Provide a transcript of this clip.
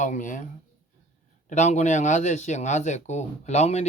အောင်မြင် 1758 59 အလောင်းမင်း။